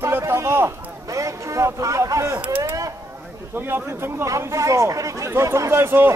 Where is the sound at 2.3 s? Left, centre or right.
Right.